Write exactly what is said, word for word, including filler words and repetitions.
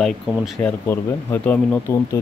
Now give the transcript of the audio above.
Like comment share করবেন। হয়তো আমি নতুন তো।